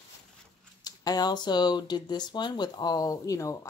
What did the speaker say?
I also did this one with all, you know,